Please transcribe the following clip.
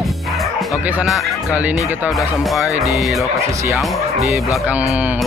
Oke sanak, kali ini kita udah sampai di lokasi siang di belakang.